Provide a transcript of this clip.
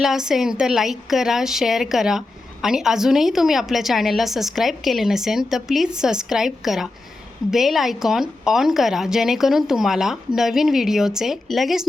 असेल तर लाईक करा, शेअर करा आणि अजूनही तुम्ही आपल्या चॅनलला सबस्क्राईब केले नसेल तर प्लीज सबस्क्राईब करा, bell icon on करा, जेणेकरून तुम्हाला नवीन व्हिडिओचे लगेच.